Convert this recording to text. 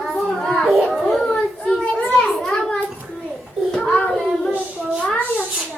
Багато, урочисті, смачні, але Миколая.